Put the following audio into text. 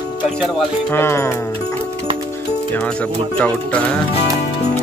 Culture वाले। हाँ, यहाँ सब भुट्टा उट्टा है।